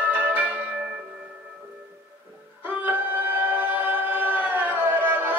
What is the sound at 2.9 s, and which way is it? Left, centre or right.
Choir, right.